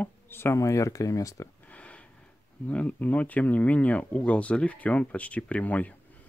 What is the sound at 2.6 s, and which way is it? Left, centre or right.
Speech, centre.